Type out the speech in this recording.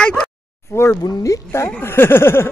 Flor bonita.